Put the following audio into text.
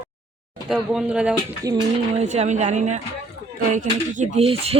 তো বন্ধুরা দেখো কী কী মেনু হয়েছে আমি জানি না, তো এখানে কী কী দিয়েছে।